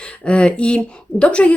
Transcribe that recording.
I dobrze jest.